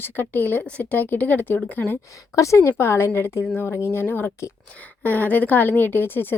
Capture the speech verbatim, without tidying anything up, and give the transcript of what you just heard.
കട്ടിയിൽ സെറ്റാക്കിയിട്ട് കിടത്തി കൊടുക്കുകയാണ്. കുറച്ച് കഴിഞ്ഞപ്പോൾ ആളെന്റെ അടുത്തിരുന്ന് ഉറങ്ങി. ഞാൻ ഉറക്കി, അതായത് കാല് നീട്ടി വെച്ച്.